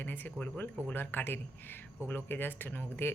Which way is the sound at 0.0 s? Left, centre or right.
Left.